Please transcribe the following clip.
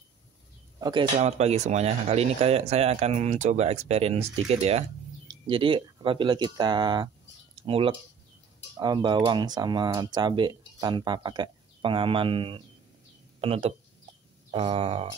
Oke, selamat pagi semuanya. Kali ini saya akan mencoba experience sedikit ya. Jadi apabila kita ngulek bawang sama cabai tanpa pakai pengaman penutup.